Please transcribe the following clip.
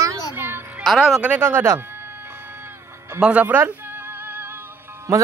Ara makannya kan gadang. Bang Zafran? Bang.